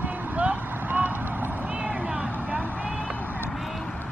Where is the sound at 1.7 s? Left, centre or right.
Right.